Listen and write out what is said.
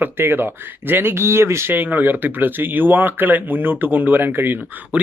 പ്രത്യേകത ജനകീയ വിഷയങ്ങൾ ഉയർത്തിപ്പിടിച്ച് യുവാക്കളെ മുന്നോട്ട് കൊണ്ടുവരാൻ കഴിയുന്നു. ഒരു